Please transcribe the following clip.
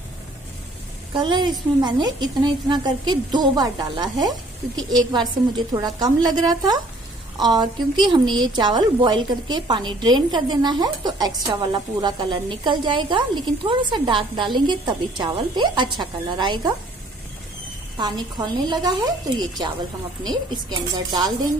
Colour इसमें मैंने इतना इतना करके 2 बार डाला है, क्योंकि एक बार से मुझे थोड़ा कम लग रहा था और क्योंकि हमने ये चावल बॉईल करके पानी ड्रेन कर देना है तो एक्स्ट्रा वाला पूरा कलर निकल जाएगा, लेकिन थोड़ा सा डार्क डालेंगे तभी चावल पे अच्छा कलर आएगा। पानी खौलने लगा है तो ये चावल हम अपने इसके अंदर डाल देंगे।